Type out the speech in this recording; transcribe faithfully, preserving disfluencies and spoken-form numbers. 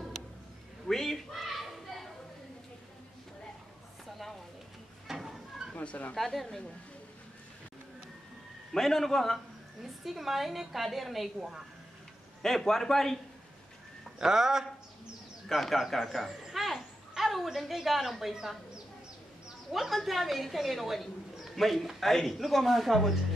Oui. Salamu alaikum. Wa salam. Kader no ay go. May no ni go hã? Ni si ga ma, ay ne Kader no ay go hã. Hey, kwari kwari. Ah. Ka, ka, ka, ka. Hay, araŋ wo danga ay ga araŋ bay fa. Wala manti Américain no wo-ne? May, ay, ni go ma haŋ kaŋ a go te.